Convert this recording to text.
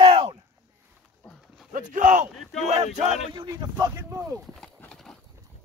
Down! Let's go! You have time, but you need to fucking move!